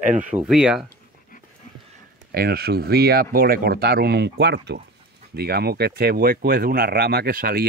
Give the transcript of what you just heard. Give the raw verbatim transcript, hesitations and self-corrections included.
En sus días, en sus días pues le cortaron un cuarto. Digamos que este hueco es de una rama que salía.